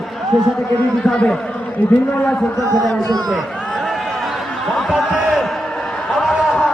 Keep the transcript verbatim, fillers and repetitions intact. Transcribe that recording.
সেই সাথে ক্রেডিট দিতে হবে এই বিলমারিয়া ফুটবল ফেডারেশনকে।